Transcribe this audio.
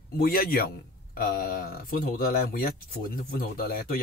每一樣phone holder 咧，每一款 phone holder 咧都有。